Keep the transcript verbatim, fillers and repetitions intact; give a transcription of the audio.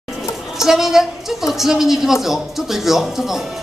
ちなみにね、ちょっとちなみにいきますよ。ちょっといくよ。ちょっと。